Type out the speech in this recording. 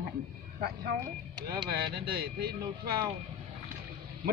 Lạnh hau đấy. Vừa về đến đây thấy nồi phao.